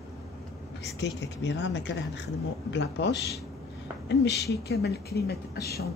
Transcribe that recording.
كيكة كبيرة ما كان نخدمو ب la poche. نمشي كامل كريمة.